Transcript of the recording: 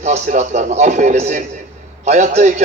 Tahsilatlarını affeylesin. Hayattayken